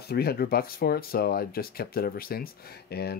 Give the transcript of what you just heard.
300 bucks for it, so I just kept it ever since. And